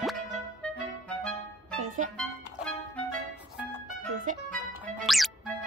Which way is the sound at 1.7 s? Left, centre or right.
Right.